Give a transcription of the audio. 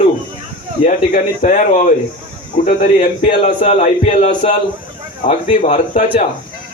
या ठिकाणी तयार व्हावे. कुठंतरी MPL असाल, IPL असाल, अगदी भारताच्या.